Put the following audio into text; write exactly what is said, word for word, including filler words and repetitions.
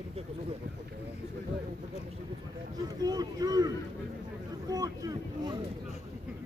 Nuk e po.